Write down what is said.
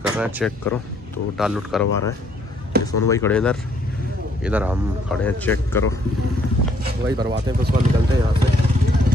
कर रहे हैं, चेक करो। तो डाउनलोड करवा रहे हैं। ये सोनू भाई खड़े इधर, इधर हम खड़े हैं, चेक करो। भाई भरवाते हैं, फिर उसके बाद निकलते हैं यहाँ से।